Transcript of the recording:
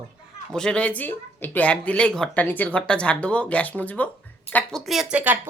বসে রয়েছি, একটু অ্যাড দিলেই ঘরটা, নিচের ঘরটা ঝাড় দেবো, গ্যাস মুছবো। কাঠপুতলি হচ্ছে।